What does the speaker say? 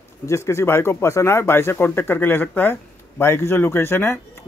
जिस किसी भाई को पसंद आए भाई से कांटेक्ट करके ले सकता है। भाई की जो लोकेशन है।